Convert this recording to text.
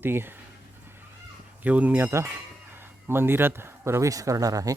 ती घेऊन मी आता मंदिरात प्रवेश करणार आहे.